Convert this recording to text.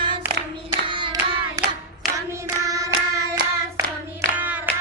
Swaminarayan Swaminarayan Swaminarayan.